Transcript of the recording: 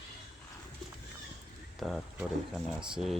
তারপর এখানে আছে।